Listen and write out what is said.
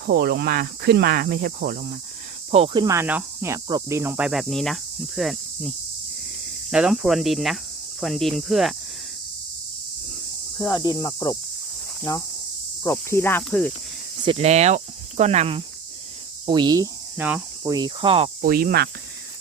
โผล่ลงมาขึ้นมาไม่ใช่โผล่ลงมาโผล่ขึ้นมาเนาะเนี่ยกลบดินลงไปแบบนี้นะเพื่อนนี่ เราต้องพรวนดินนะพรวนดินเพื่อ เอาดินมากลบ เนาะ กลบที่รากพืช เสร็จแล้วก็นำ ปุ๋ยเนาะปุ๋ยคอกปุ๋ยหมัก